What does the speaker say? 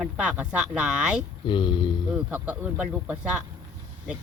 มันป่ากะสะหลาย เขาก็เอิ้นบ้านลูกกะสะ